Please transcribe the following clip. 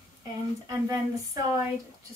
end, and then the side just